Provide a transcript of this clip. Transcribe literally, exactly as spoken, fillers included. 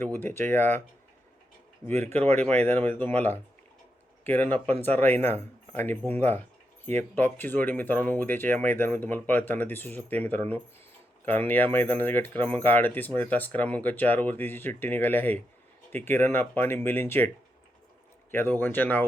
उद्याच्या या विरकरवाडी मैदानामध्ये तुम्हाला किरण अप्पांचा रैना आणि भुंगा ही एक टॉपची जोडी मित्रांनो उद्याच्या या मैदानामध्ये तुम्हाला पळताना दिसू शकते मित्रांनो. कारण या मैदानाचे गट क्रमांक अडतीसमध्ये तास क्रमांक चारवरती जी चिठ्ठी निघाली आहे ती किरण आप्पा आणि मिलिंद शेठ या दोघांच्या नाव.